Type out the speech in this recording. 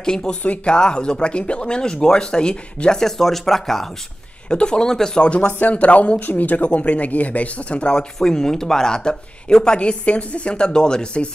Quem possui carros ou para quem pelo menos gosta aí de acessórios para carros. Eu tô falando, pessoal, de uma central multimídia que eu comprei na GearBest. Essa central aqui foi muito barata. Eu paguei 160 dólares,